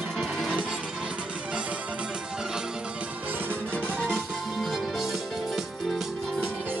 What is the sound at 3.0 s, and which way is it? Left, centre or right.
Music, right.